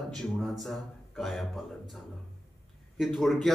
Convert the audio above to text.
जीवनाचा कायापालट झाला. हे थोडक्यात.